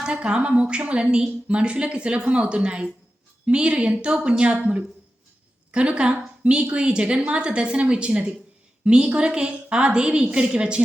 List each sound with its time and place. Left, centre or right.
0.0 s a woman's voice: centre